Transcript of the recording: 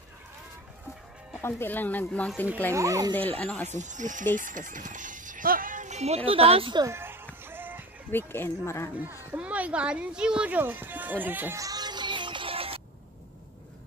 Konti lang nag-mountain climb ngayon dahil ano kasi, weekdays kasi. 뭐 또 나왔어. Weekend, marami. 엄마 이거 안 지워져. O dito.